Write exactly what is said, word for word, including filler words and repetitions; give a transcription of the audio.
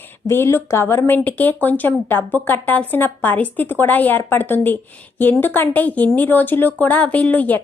వీళ్ళు గవర్నమెంట్కే కొంచెం డబ్బు కట్టాల్సిన పరిస్థితి కూడా ఏర్పడుతుంది. ఎందుకంటే ఇన్ని రోజులు కూడా వీళ్ళు.